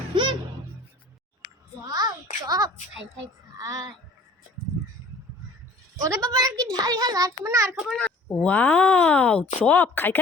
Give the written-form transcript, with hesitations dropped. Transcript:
Wow, chop খাই খাই খাই। ওরে বাবা, কি ঝাল ঝাল, আর খাবো না, আর খাবো না। ওয়াও, চপ খাই।